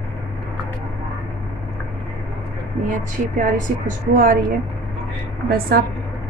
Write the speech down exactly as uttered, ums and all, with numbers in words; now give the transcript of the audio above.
ये अच्छी प्यारी सी खुशबू आ रही है। बस आप।